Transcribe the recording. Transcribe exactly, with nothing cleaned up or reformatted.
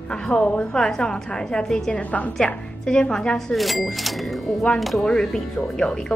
然后我后来上网查一下这一间的房价，这间房价是五十五万多日币左右一个。